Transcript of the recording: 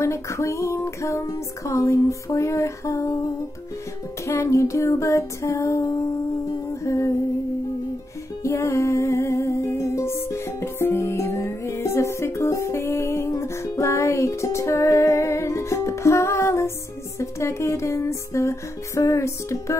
When a queen comes calling for your help, what can you do but tell her yes? But favor is a fickle thing, like to turn the palaces of decadence, the first to burn.